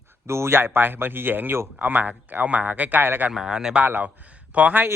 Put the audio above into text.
ดูใหญ่ไปบางทีแหยงอยู่เอาหมาใกล้ๆแล้วกันหมาในบ้านเรา พอให้